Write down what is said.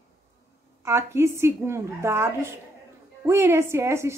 Aqui, segundo dados, o INSS.